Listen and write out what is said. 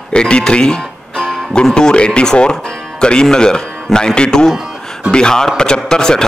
83, Guntur 84, Karimnagar 92, Bihar 75 से